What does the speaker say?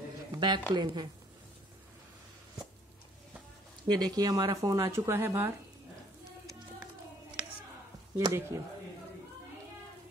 Back plane है। ये देखिए हमारा फ़ोन आ चुका है बाहर, ये देखिए।